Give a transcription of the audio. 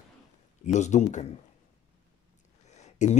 Los Duncan. En